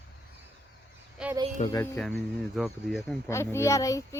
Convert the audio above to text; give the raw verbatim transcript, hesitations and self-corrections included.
એ રહી. તો ગાઈસ, કે અમે જોબ રહ્યા છે ને ફોન. તૈયાર રહી.